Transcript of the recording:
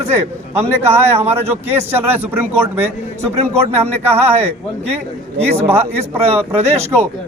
से हमने कहा है, हमारा जो केस चल रहा है सुप्रीम कोर्ट में हमने कहा है कि इस प्रदेश को।